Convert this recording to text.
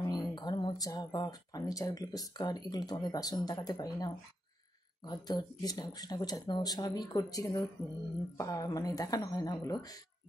আমি ঘর মোছা বা ফার্নিচারগুলো পরিষ্কার, এগুলো তোমাদের বাসন দেখাতে পারি না। ঘর দোর বিছানা গুছানো সবই করছি, কিন্তু মানে দেখানো হয় না ওগুলো।